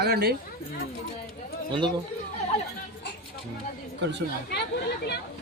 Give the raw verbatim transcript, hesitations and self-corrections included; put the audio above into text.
ఆగండి. ఎందుకు? కొంచెం.